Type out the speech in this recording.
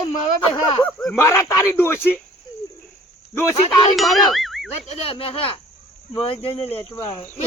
મારા બેઠા. મારા તારી ડોશી, ડોશી તારી મારે. એટલે મેઠા. મોય જઈને લેટવા.